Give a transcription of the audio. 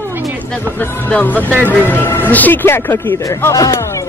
And you're the third roommate. She can't cook either. Oh.